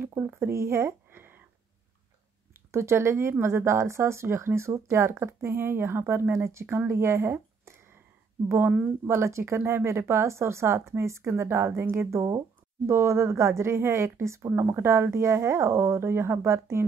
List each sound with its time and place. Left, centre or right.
0.1 s speech: right
1.1 s a sound: right
2.7 s speech: right
9.0 s speech: right